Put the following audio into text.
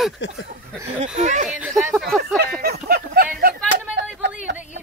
For being the best roaster. And we fundamentally believe that you